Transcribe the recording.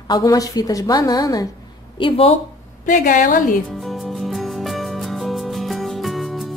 Algumas fitas banana e vou pregar ela ali.